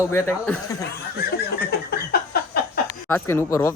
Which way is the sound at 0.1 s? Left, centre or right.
Centre.